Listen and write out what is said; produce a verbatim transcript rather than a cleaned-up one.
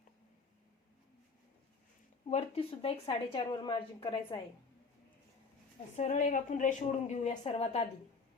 वरती सुद्धा एक साडेचारवर मार्जिन करायचं आहे. सरळ एक आपण रेष ओढून घेऊया सर्वात आधी.